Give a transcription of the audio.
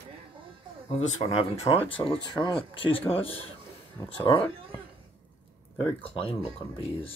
Well, this one I haven't tried, so let's try it. Cheers, guys. Looks alright. Very clean looking beers.